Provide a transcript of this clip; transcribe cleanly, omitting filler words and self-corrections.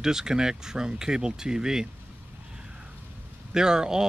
Disconnect from cable TV. There are all